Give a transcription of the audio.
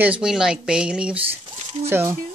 Because we like bay leaves. So.